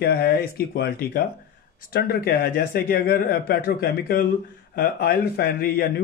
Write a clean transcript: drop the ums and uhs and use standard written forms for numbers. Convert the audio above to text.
क्या है, इसकी क्वालिटी का स्टैंडर्ड क्या है। जैसे कि अगर petrochemical, oil refinery या न्यू।